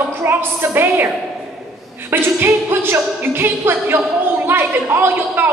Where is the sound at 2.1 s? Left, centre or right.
Right.